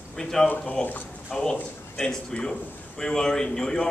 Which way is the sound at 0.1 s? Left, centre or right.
Centre.